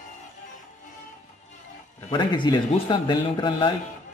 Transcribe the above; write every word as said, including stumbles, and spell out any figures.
Recuerden que si les gusta, denle un gran like.